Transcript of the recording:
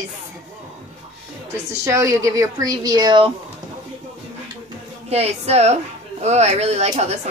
Just to show you, give you a preview. Okay, so, oh, I really like how this